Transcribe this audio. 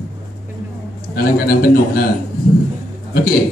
Dalam keadaan penuh lah. Okey.